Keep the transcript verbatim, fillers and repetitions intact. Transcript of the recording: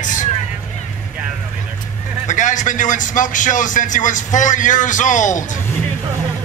The guy's been doing smoke shows since he was four years old.